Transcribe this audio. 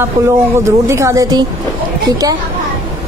आपको लोगों को ज़रूर दिखा देती, ठीक है।